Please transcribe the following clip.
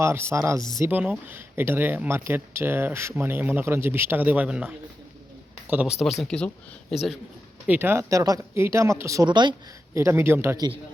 আর সারা জীবনও এটারে মার্কেট মানে মনে করেন যে 20 টাকা দিয়ে পাবেন না। কথা বুঝতে পারছেন কিছু? এই যে এটা 13 টাকা, এইটা মাত্র ছোটোটাই, এটা মিডিয়ামটা আর কি।